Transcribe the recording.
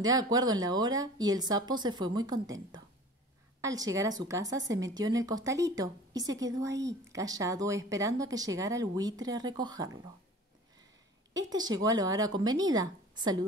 De acuerdo en la hora y el sapo se fue muy contento. Al llegar a su casa se metió en el costalito y se quedó ahí, callado, esperando a que llegara el buitre a recogerlo. Este llegó a la hora convenida, saludó.